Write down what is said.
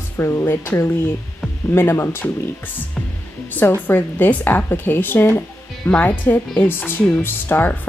For literally minimum 2 weeks. So for this application, my tip is to start